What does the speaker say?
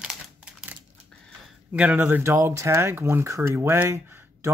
Got another dog tag, One Curry Way.